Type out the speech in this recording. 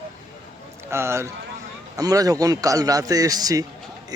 আর আমরা যখন কাল রাতে এসছি।